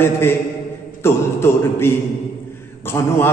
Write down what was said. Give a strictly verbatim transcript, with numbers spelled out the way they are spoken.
বেঁধে তোল তোর বিন ঘন।